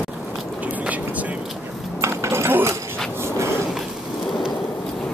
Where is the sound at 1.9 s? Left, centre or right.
Right.